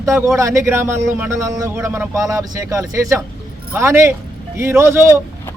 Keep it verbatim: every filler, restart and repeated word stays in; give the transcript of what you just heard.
అంతా కూడా అన్ని గ్రామాల్లో, మండలాల్లో కూడా మనం పాలాభిషేకాలు చేశాం. కానీ ఈరోజు